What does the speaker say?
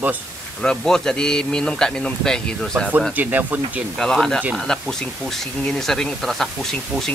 Rebus jadi minum kayak minum teh gitu, sahabat. Funcin ya, funcin. Kalau ada pusing-pusing ini, sering terasa pusing-pusing.